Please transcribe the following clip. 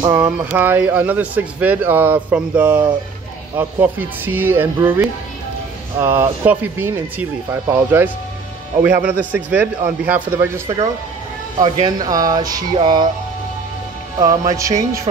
Hi, another 6 vid from the Coffee Tea and Brewery. Coffee Bean and Tea Leaf, I apologize. We have another 6 vid on behalf of the register girl. Again, my change from